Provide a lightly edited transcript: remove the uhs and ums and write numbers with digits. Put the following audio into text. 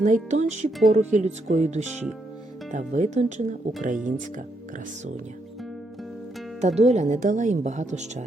Найтонші порухи людської душі та витончена українська красуня. Та доля не дала їм багато щастя.